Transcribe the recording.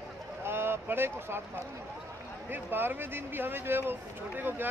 बड़े को साथ मारते हैं। फिर 12वें दिन भी हमें जो है वो छोटे को 11।